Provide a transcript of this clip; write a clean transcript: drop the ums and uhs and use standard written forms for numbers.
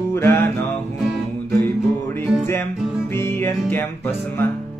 कुरा नहुँदै board exam PN क्याम्पसमा।